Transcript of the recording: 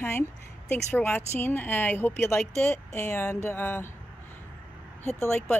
Time. Thanks for watching. I hope you liked it, and hit the like button.